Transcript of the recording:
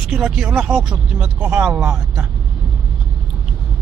Kuskillakin olla hoksottimet kohdallaan, että.